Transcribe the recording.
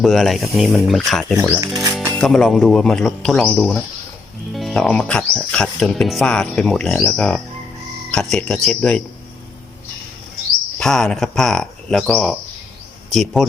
เบอร์อะไรครับนี่มันขาดไปหมดแล้ว ก็มาลองดูมาทดลองดูนะ เราเอามาขัดขัดจนเป็นฝ้าไปหมดเลยแล้วก็ ขัดเสร็จก็เช็ดด้วย ผ้านะครับ ผ้าแล้วก็ ฉีดพ่น